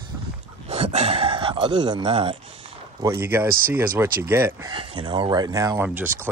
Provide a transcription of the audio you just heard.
Other than that, what you guys see is what you get. You know, right now I'm just